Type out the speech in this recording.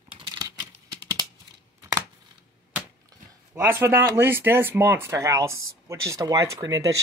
Last but not least is Monster House, which is the widescreen edition.